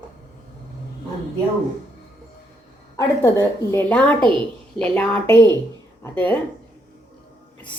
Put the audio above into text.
മധ്യൗ. അടുത്തത് ലലാട്ടെ. ലലാട്ടെ അത്.